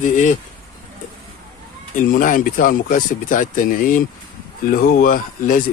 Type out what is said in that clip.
إيه المنعم بتاع المكثف بتاع التنعيم اللي هو لازق.